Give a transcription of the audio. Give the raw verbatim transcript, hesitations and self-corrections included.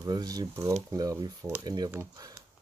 Reggie broke now before any of them.